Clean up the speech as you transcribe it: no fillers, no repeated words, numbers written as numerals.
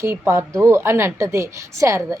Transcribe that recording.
పార్థు అని అంటది శారద.